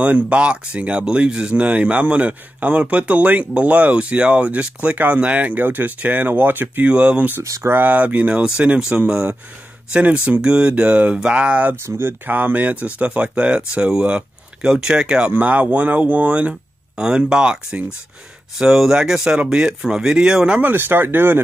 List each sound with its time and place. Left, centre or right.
0.0 s speech: right
6.9 s speech: centre
7.6 s speech: right
12.0 s speech: right; by 15.3 s centre
15.3 s speech: right
20.6 s speech: right